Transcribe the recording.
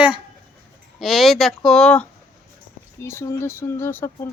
এই দেখো কি সুন্দর সুন্দর সব ফুল।